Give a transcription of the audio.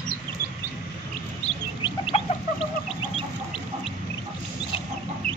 (no speech)